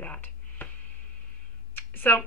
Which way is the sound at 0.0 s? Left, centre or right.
Left.